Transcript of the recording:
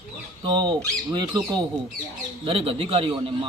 તો હું એટલું કહું છું દરેક અધિકારીઓને.